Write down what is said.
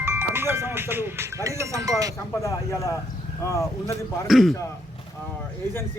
ఖనిజ సంస్థలు, ఖనిజ సంపద ఇవాళ ఉన్నది భారతదేశ ఏజెన్సీ.